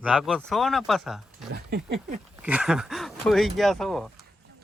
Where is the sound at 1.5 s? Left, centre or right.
Right.